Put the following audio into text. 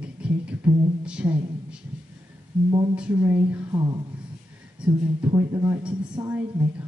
Kick, ball, change. Monterey half. So we're going to point the right to the side, make a